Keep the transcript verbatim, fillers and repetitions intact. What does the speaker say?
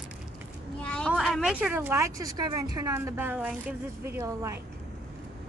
Yeah. Oh, and make sure to like, subscribe, and turn on the bell and give this video a like.